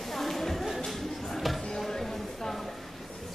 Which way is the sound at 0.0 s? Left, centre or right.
Centre.